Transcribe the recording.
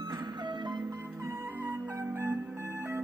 (no speech)